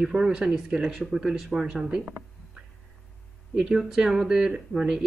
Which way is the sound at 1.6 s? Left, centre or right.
Centre.